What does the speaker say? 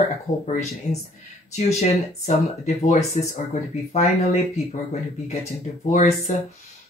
A corporation institution. Some divorces are going to be finally, people are going to be getting divorced.